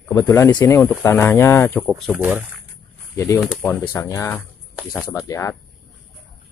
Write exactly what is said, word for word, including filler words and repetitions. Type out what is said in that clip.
Kebetulan di sini untuk tanahnya cukup subur. Jadi untuk pohon pisangnya bisa sobat lihat.